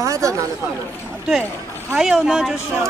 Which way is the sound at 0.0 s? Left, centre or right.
Right.